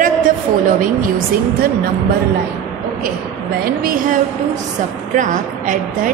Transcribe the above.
The following using the number line. Okay, when we have to subtract, at that